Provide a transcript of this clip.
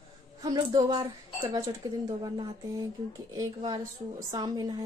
हम लोग दो बार करवा चौथ के दिन दो बार नहाते हैं, क्योंकि एक बार शाम में नहाए।